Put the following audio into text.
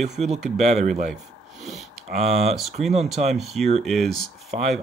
If we look at battery life, screen on time here is 5